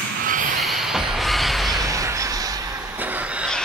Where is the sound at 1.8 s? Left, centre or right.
Centre.